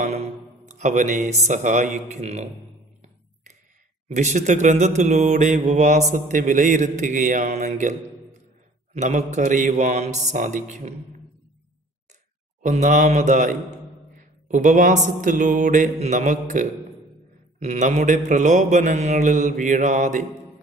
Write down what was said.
അവനെ സഹായിക്കുന്നു. വിശുദ്ധ ഗ്രന്ഥത്തിലൂടെ ഉപവാസത്തെ വിലയിരുത്തുകയാണെങ്കിൽ നമുക്കറിയുവാൻ സാധിക്കും. ഒന്നാമതായി, ഉപവാസത്തിലൂടെ നമുക്ക് നമ്മുടെ പ്രലോഭനങ്ങളിൽ വീഴാതെ